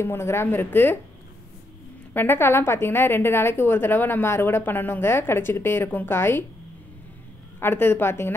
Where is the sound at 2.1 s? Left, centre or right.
Left.